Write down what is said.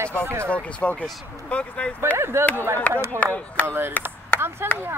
Focus, focus, focus. But that does look like St. Paul. Go, ladies. I'm telling y'all.